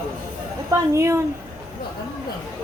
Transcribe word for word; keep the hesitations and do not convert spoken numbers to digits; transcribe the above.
Eh, paano yun? Wala, ganun lang.